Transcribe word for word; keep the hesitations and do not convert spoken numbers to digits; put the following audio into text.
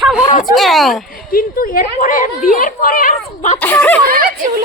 বড় চুল। হ্যাঁ। কিন্তু এরপরে বিয়ের পরে আর বাচ্চার পরে চুল।